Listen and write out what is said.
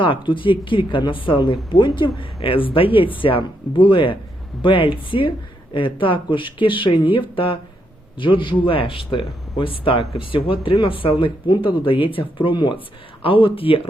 Так, тут є кілька населених пунктів. Здається, були Бельці, також Кишинів та Джурджулешти. Ось так. Всього три населених пункти додається в ProMods. А от є.